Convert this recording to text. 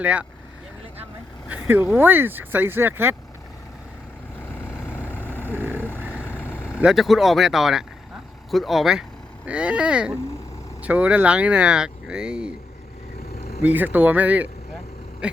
แล้ว ยังมีเลขอันไหม โอ้ยใส่เสื้อแคท แล้วจะคุณออกไหมเนี่ยตอนน่ะ คุณออกไหมเอ๊ะ โชว์ด้านหลังนี่นะเฮ้ย มีอีกสักตัวไหมพี่?